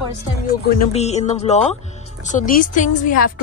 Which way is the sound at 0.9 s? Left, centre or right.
Centre.